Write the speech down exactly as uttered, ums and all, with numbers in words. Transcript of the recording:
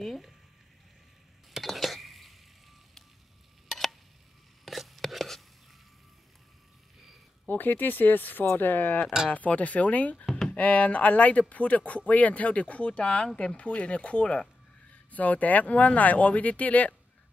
Okay, this is for the uh, for the filling, and I like to put it wait until they cool down, then put it in the cooler. So that one I already did it.